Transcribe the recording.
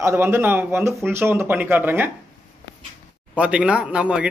அது வந்து நான் வந்து ஃபுல் ஷோ வந்து பண்ணி காட்டுறேங்க. பார்த்தீங்கன்னா நம்ம